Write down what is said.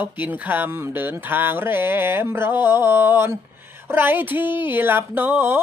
กินค่ำเดินทางแรมร้อน ไร้ที่หลับนอ